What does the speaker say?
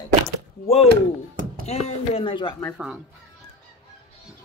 Whoa. And then I dropped my phone.